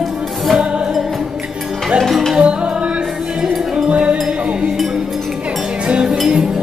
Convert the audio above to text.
Let the water slip away. Till we.